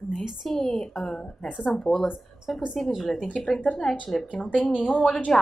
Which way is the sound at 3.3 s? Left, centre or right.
Left.